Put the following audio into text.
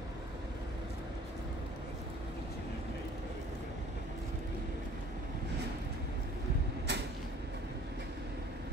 (no speech)